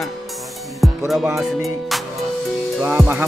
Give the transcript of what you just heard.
పురవాసిని త్వామహం.